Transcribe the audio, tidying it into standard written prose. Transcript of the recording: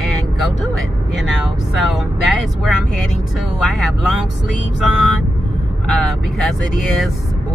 And go do it, you know. So that is where I'm heading to. I have long sleeves on because it is